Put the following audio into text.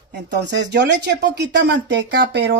Entonces yo le eché poquita manteca, pero